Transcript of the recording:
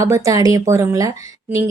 ஆபத்தை அடைய போகிறவங்கள நீங்கள்.